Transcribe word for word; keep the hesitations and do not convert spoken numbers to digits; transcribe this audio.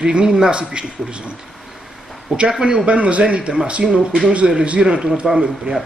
и насипищни хоризонти. Очакваният обем на земните маси, необходим за реализирането на това мероприятие,